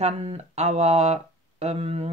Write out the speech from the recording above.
Kann aber